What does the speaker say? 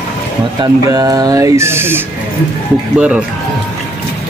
Makan guys. Bukber.